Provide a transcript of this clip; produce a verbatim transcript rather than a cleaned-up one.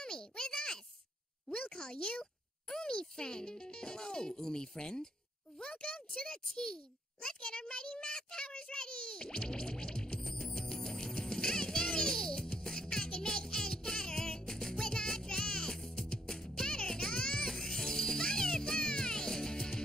Umi with us. We'll call you Umifriend. Hello, Umi friend. Welcome to the team. Let's get our mighty math powers ready. I'm Umi. I can make any pattern with my dress. Pattern of butterflies.